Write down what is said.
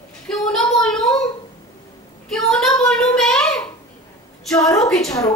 क्यों ना बोलूं, क्यों ना बोलूं मैं? चारों के चारों।